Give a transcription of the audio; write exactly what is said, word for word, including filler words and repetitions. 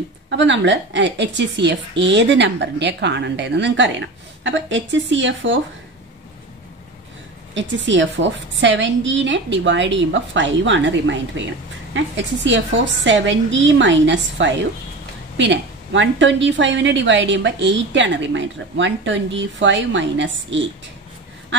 അപ്പോൾ നമ്മൾ H C F ഏത് നമ്പറിന്റെ കാണണ്ടേന്ന് നിങ്ങൾക്ക് അറിയണം. അപ്പോൾ H C F of H C F of സെവൻറ്റീനെ divide ചെയ്യുമ്പോൾ ഫൈവ് ആണ് റിമൈൻഡർ ചെയ്യണം. H C F of seventy minus five, പിന്നെ വൺ ട്വൻറ്റി ഫൈവിനെ ഡിവൈഡ് ചെയ്യുമ്പോൾ എയ്റ്റ് ആണ് remainder, one twenty five minus eight.